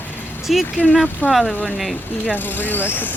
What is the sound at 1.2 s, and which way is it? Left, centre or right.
Speech, left.